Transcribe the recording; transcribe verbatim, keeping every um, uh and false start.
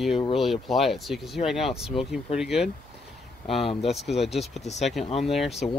You really apply it. So you can see right now it's smoking pretty good. Um, that's 'cause I just put the second on there. So